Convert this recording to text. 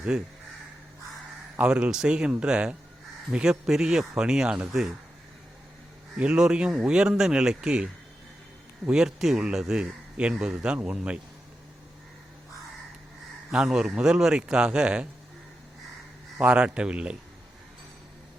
அவர்கள் செய்கின்ற மிகப்பெரிய பணியானது எல்லோரையும் உயர்ந்த நிலைக்கு உயர்த்தி உள்ளது என்பதுதான் உண்மை. நான் ஒரு முதல்வருக்காக பாராட்டவில்லை.